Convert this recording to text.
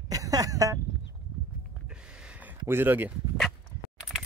Wizzy Doggy.